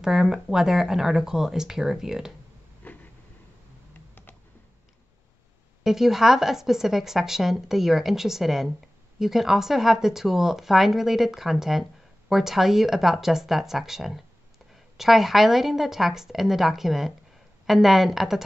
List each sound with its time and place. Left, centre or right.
0.0 s speech: centre
2.8 s a sound: left
5.9 s speech: centre